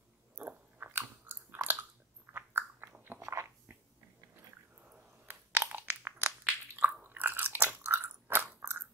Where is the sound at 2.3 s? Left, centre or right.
Right.